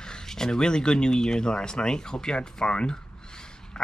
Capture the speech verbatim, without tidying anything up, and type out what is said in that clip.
And a really good New Year's last night. Hope you had fun.